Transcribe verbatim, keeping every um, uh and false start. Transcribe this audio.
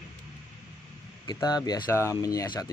Kita biasa menyiasati.